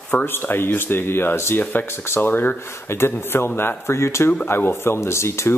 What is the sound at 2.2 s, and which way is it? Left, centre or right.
Speech, left.